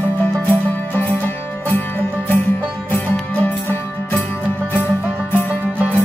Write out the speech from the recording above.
(no speech)